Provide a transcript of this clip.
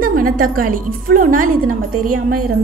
மணத்தக்காளி இவ்வளோ நாள் இது நம்ம தெரியாமல்.